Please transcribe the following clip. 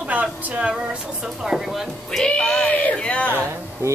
About rehearsal so far, everyone? Day 5. Yeah.